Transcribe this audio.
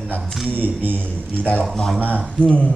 หนังที่มี dialogue น้อยมาก